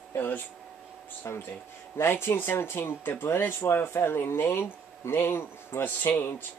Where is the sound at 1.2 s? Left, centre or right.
Left.